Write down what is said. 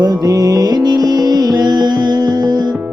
ನಿಲ್ಲ.